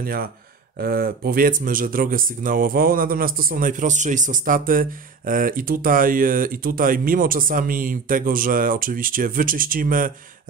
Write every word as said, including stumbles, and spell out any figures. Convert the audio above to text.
Powiedzmy, że drogę sygnałową, natomiast to są najprostsze isostaty i tutaj, i tutaj mimo czasami tego, że oczywiście wyczyścimy,